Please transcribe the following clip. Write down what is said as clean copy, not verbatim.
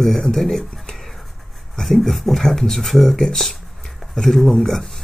There, and then I think what happens, the fur gets a little longer.